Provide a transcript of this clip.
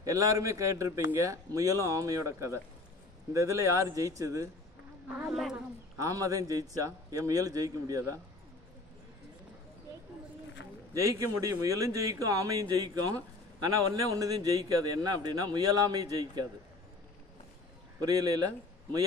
எல்லாருமே கேட்டிருப்பீங்க முயலும் ஆமையோட கதை. இந்த இதில் யார் ஜெயிச்சது? ஆமை தான் ஜெயிச்சா. ஏன் முயல் ஜெயிக்க முடியாதா? ஜெயிக்க முடியும். முயலும் ஜெயிக்கும், ஆமையும் ஜெயிக்கும். ஆனால் ஒன்றே ஒன்றுதான் ஜெயிக்காது. என்ன அப்படின்னா முயலாமை ஜெயிக்காது. புரியல?